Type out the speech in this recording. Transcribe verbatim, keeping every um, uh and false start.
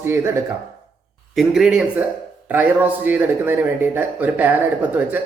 ചെയ്തെടുക്കാം. Ingredients dry roast ചെയ്തെടുക്കുന്നതിന് വേണ്ടിയിട്ട് ഒരു പാൻ അടുപ്പത്ത് വെച്ച്.